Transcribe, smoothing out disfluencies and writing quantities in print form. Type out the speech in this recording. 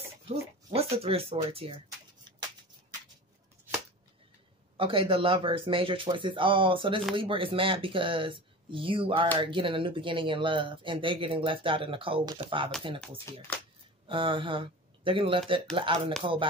What's the Three of Swords here? Okay, the Lovers, major choices. Oh, so this Libra is mad because you are getting a new beginning in love, and they're getting left out in the cold with the Five of Pentacles here. Uh-huh. They're getting left out in the cold by